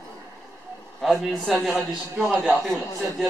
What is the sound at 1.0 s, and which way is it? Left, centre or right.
A man's voice, centre.